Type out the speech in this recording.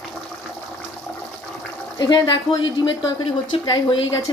এখানে দেখো এই যে ডিমের তরকারি হচ্ছে, প্রায় হয়েই গেছে।